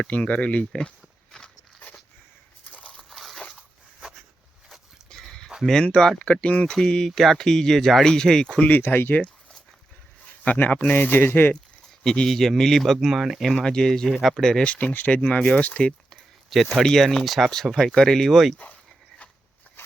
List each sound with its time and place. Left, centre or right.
0.2 s speech: left
2.7 s a sound: left
3.0 s a sound: centre
5.0 s a sound: centre
5.8 s speech: centre
8.8 s speech: left
10.4 s speech: left
12.0 s speech: centre
13.6 s speech: centre
14.2 s speech: centre
14.6 s speech: left
15.2 s speech: centre
16.8 s speech: centre